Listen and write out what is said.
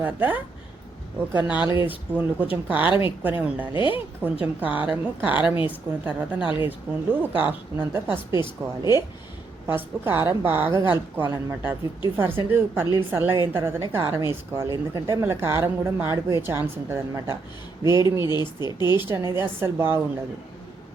తర్వాత ఒక 4-5 స్పూన్లు, కొంచెం కారం ఎక్కువనే ఉండాలి. కొంచెం కారం వేసుకున్న తర్వాత 4-5 స్పూన్లు, ఒక హాఫ్ స్పూన్ అంతా పసుపు వేసుకోవాలి. పసుపు కారం బాగా కలుపుకోవాలన్నమాట. 50% పల్లీలు చల్లగా అయిన తర్వాతనే కారం వేసుకోవాలి. ఎందుకంటే మళ్ళీ కారం కూడా మాడిపోయే ఛాన్స్ ఉంటుంది అనమాట. వేడి మీద వేస్తే టేస్ట్ అనేది అస్సలు బాగుండదు.